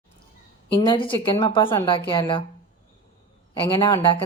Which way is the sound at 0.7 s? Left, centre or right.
Centre.